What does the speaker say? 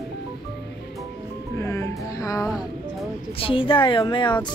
嗯，好，期待有没有。